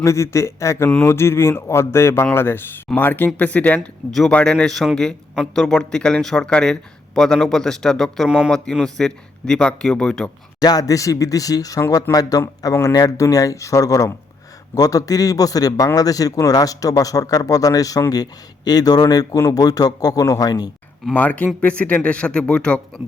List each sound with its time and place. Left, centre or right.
0.0 s speech: left; by 4.5 s centre
4.5 s a man's voice: centre
10.6 s speech: left
12.1 s speech: left
12.8 s speech: left
18.1 s speech: left
21.2 s speech: left